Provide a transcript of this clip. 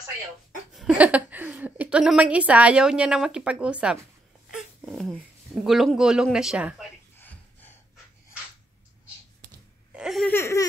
Ito namang isa, ayaw niya na makipag-usap. Gulong-gulong na siya.